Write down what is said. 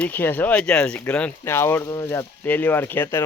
શીખે છે હો અત્યારે, ગ્રંથને આવડતું નથી. આ પહેલી વાર ખેતર.